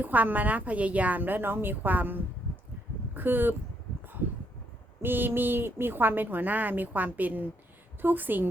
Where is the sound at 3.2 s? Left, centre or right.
Right.